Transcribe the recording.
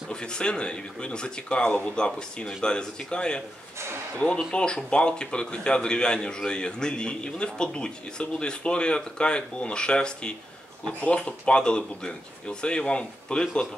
Офіцини, і відповідно затікала вода постійно і далі затікає, привело до того, що балки перекриття дерев'яні вже є гнилі, і вони впадуть. І це буде історія така, як було на Шевській, коли просто падали будинки. І оце є вам приклад.